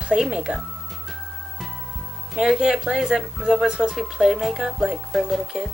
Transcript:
Play makeup. Mary Kay at Play, is that what's supposed to be play makeup? Like for little kids?